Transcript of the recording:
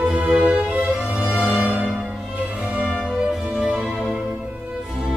(no speech)